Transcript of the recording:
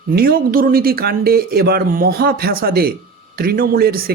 নিয়োগ দুর্নীতি কাণ্ডে এবার মহা ফ্যাসাদে তৃণমূলের।